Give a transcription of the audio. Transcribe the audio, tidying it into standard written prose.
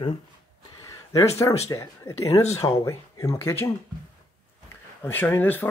There's the thermostat at the end of this hallway. Here's my kitchen. I'm showing you this for